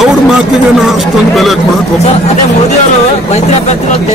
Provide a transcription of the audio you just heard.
ಅವ್ರ ಮಾತಿಗೆ ನಾ ಅಷ್ಟೊಂದು ಬೆಲೆ ಕೊಡಕ್ಕೆ. ಅದೇ ಮೋದಿ ಅವರು ಮೈತ್ರಿ ಅಭ್ಯರ್ಥಿಗಳು.